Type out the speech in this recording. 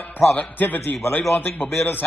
Productivity. Well, I don't think Barbados